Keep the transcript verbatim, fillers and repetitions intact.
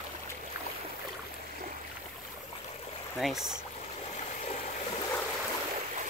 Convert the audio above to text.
Nice.